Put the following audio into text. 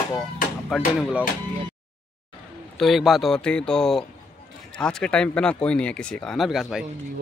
तो अब continue blog. तो एक बात और थी, तो आज के टाइम पे ना कोई नहीं है किसी का, है ना विकास भाई?